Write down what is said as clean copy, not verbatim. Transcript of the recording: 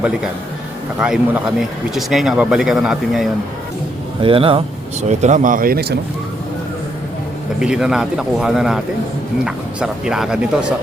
Balikan. Kakain muna kami. Which is ngayon nga, babalikan na natin ngayon. Ayan na oh. So ito na mga kainags, ano? Nabili na natin, nakuha na natin. Nak, sarap ilakad nito. So,